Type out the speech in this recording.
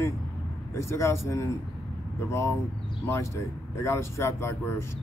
They still got us in the wrong mind state. They got us trapped like we're